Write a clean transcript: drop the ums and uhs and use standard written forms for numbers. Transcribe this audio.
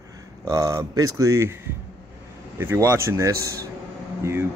Basically, if you're watching this, you